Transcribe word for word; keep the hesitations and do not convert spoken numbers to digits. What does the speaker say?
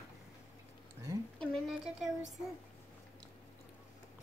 Ikke? Jamen, er det derude siden?